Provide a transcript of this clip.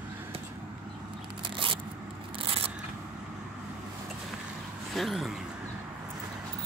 Sådan.